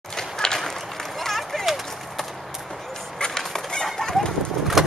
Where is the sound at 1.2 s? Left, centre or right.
Centre.